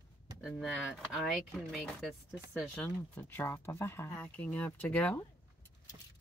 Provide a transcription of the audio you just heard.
And that I can make this decision at the drop of a hat. Packing up to go.